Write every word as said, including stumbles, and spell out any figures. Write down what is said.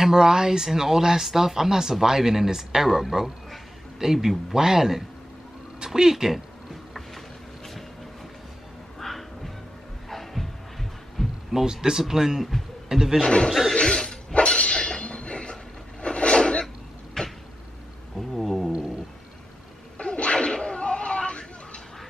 Samurais and all that stuff. I'm not surviving in this era, bro. They be wildin', tweaking. Most disciplined individuals. Ooh.